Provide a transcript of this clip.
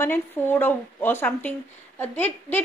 Food or something, they.